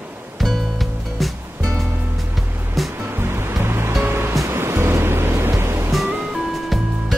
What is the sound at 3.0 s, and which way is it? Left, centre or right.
Waves, right.